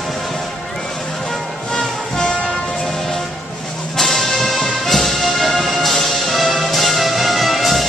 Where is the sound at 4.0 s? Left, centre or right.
Centre.